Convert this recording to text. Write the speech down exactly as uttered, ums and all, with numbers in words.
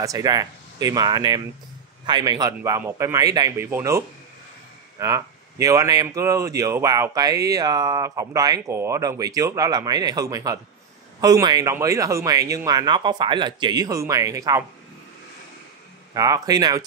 Xảy ra khi mà anh em thay màn hình vào một cái máy đang bị vô nước. Đó. Nhiều anh em cứ dựa vào cái uh, phỏng đoán của đơn vị trước đó là máy này hư màn hình. Hư màn đồng ý là hư màn, nhưng mà nó có phải là chỉ hư màn hay không? Đó, khi nào.